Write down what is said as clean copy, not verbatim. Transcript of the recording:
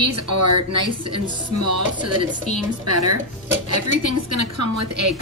These are nice and small so that it steams better. Everything's gonna come with a